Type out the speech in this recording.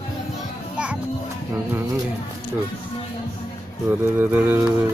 Tuh. Tuh, tuh, tuh, tuh, tuh.